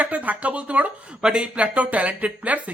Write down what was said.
একটা ধাক্কা বলতে পারো, বাট এই প্লেয়ারটাও ট্যালেন্টেড প্লেয়ার।